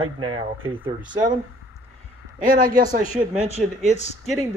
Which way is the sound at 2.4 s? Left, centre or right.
Right.